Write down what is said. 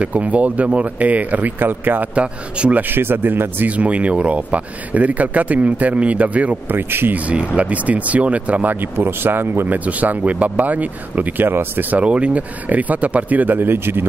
Con Voldemort è ricalcata sull'ascesa del nazismo in Europa ed è ricalcata in termini davvero precisi. La distinzione tra maghi purosangue, mezzosangue e babbani, lo dichiara la stessa Rowling, è rifatta a partire dalle leggi di